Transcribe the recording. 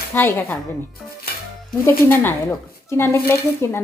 ไทยค่ะค่ะเป็นนี่ หนูจะกินอันไหนลูกกินอันเล็กๆหรือกินอัน